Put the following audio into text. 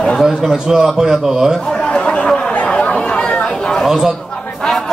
Ya sabéis que me suda la polla todo, ¿eh? Vamos a...